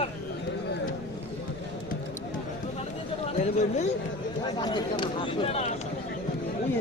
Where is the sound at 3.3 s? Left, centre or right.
Left.